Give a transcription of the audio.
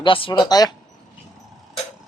Gas muna tayo.